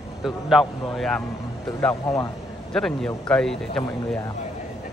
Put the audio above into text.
Tự động rồi tự động không à. Rất là nhiều cây để cho mọi người.